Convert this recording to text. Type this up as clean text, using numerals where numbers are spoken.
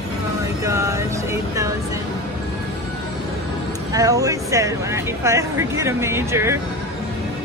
Oh my gosh, 8,000. I always said if I ever get a major,